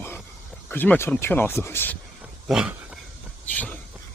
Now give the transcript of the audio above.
거짓말처럼 튀어나왔어. 씨. 나 진짜.